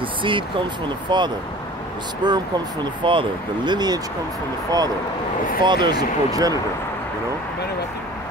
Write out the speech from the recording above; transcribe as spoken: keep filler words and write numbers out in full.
The seed comes from the father. The sperm comes from the father. The lineage comes from the father. The father is the progenitor, you know? Am I interrupting?